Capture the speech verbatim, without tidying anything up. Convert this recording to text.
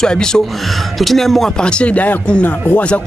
Ya biso totina ye mbongo à partir da ya kuna, roi aza.